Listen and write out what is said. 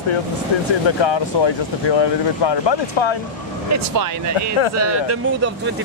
Stints in the car, so I just feel a little bit tired, but it's fine. It's fine. It's the mood of 20.